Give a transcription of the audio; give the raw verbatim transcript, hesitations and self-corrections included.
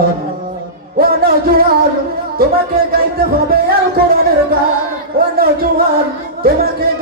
ও নওজোয়ান, তোমাকে গাইতে হবে আল কোরআনের গান। ও নওজোয়ান, তোমাকে।